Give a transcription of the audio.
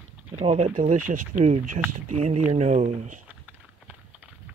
Get all that delicious food just at the end of your nose.